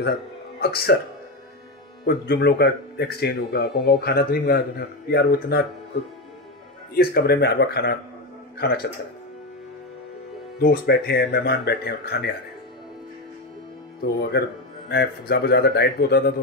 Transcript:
साथ अक्सर कुछ जुमलों का एक्सचेंज होगा, कहूँगा वो खाना तो नहीं मंगाया तूने यार, वो इतना इस कमरे में हर वक्त खाना खाना चलता है, दोस्त बैठे हैं, मेहमान बैठे हैं और खाने आ रहे हैं। तो अगर मैं फॉर एग्जाम्पल ज़्यादा डाइट पे होता था तो।